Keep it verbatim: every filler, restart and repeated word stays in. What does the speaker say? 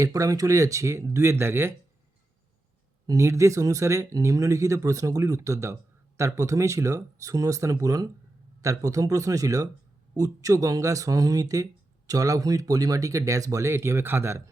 এরপর আমি চলে যাচ্ছি দুইয়ের দাগে। নির্দেশ অনুসারে নিম্নলিখিত প্রশ্নগুলির উত্তর দাও। তার প্রথমেই ছিল শূন্যস্থান পূরণ। তার প্রথম প্রশ্ন ছিল, উচ্চ গঙ্গা সমভূমিতে জলাভূমির পলিমাটিকে ড্যাশ বলে, এটি হবে খাদার।